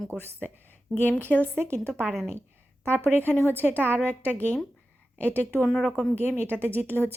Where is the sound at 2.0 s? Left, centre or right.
Centre.